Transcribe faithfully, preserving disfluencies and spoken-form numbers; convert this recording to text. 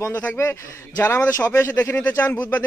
বন্ধ থাকবে। যারা আমাদের শপে এসে দেখে নিতে চান, বুধবার।